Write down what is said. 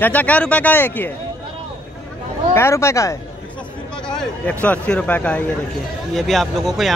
चाचा कै रुपए का है एक ये? कै रुपए का है? 180 रुपए का है। ये देखिए, ये भी आप लोगों को यहाँ।